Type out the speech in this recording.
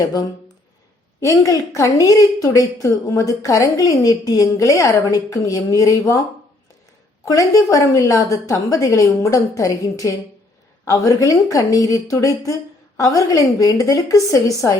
ஜெபம். எங்கள் கண்ணீரை துடைத்து உமது கரங்களை நீட்டி எங்களை அரவணைக்கும் எம் இறைவா, குழந்தை வரம் இல்லாத தம்பதிகளை உம்மிடம் தருகின்றேன். அவர்களின் கண்ணீரை துடைத்து அவர்களின் வேண்டுதலுக்கு செவிசாய்.